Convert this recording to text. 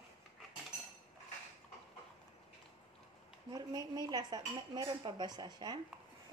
May lasa, meron pa ba siya?